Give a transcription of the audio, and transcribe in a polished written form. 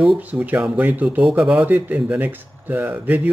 Which I'm going to talk about it in the next video.